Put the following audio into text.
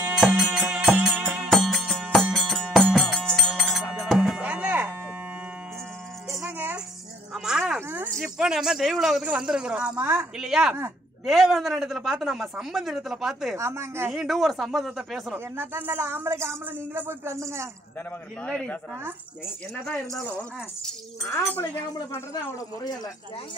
ஆமா, இப்போ நம்ம தெய்வலோகத்துக்கு வந்திருக்கிறோம் இல்லையா? தேவேந்திரன் இடத்துல பார்த்து நம்ம சம்பந்த இடத்துல பார்த்து மீண்டும் ஒரு சம்பந்தத்தை பேசணும். என்னதான் இருந்தாலும் ஆம்பளைக்கு ஆம்பளை நீங்களே போய் பண்ணுங்க. இல்லடி, என்னதான் இருந்தாலும் ஆம்பளைக்கு ஆம்பளை பண்றது அவ்வளவு முறையில்ல.